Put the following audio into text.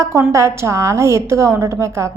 ఆ కొండ చాలా ఎత్తుగా ఉండటమే కాకుండా.